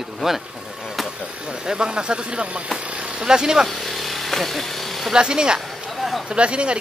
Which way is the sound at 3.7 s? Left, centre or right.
Centre.